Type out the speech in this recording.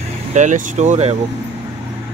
Del store है वो।